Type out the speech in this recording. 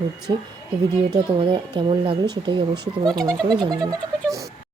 হচ্ছে। তো ভিডিওটা তোমাদের কেমন লাগলো সেটাই অবশ্যই তোমরা কমেন্ট করে জানিও।